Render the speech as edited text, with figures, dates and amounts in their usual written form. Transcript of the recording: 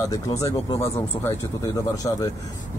Klozego prowadzą, słuchajcie, tutaj do Warszawy.